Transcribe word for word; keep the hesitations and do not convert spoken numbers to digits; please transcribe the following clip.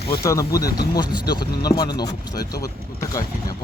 От вона буде, тут можна сюди хоч нормально ногу поставити, то от, от така фігня.